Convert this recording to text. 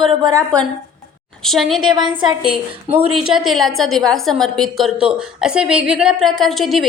बरोबर आपण शनिदेवांसाठी मोहरीच्या तेलाचा दिवा समर्पित करतो. असे वेगवेगळ्या प्रकारचे दिवे.